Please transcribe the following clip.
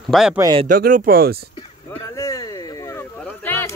Vaya pues, dos grupos. Órale.